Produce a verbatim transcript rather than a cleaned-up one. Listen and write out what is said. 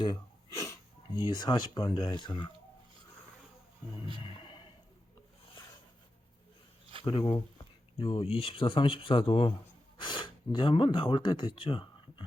이 사십 반자에서는. 음. 그리고 요 이십사, 삼십사도 이제 한번 나올 때 됐죠.